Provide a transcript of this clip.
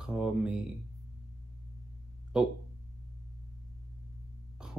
Call me. Oh.